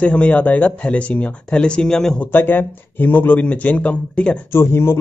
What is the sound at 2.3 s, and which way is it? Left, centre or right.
Speech, left.